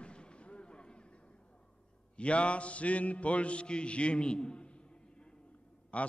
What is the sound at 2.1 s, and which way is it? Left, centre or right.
Mantra, left.